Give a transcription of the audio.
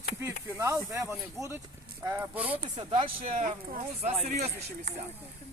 В півфінал, де вони будуть боротися далі, ну, за серйозніші місця.